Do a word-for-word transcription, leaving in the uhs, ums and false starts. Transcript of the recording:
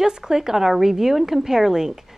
Just click on our review and compare link.